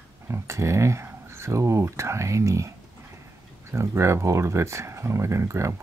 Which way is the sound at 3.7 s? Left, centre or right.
Right.